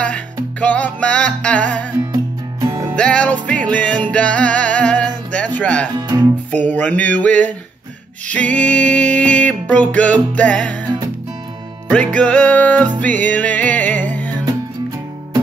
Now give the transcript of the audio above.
Caught my eye, that old feeling died. That's right. Before I knew it, she broke up that break up feeling.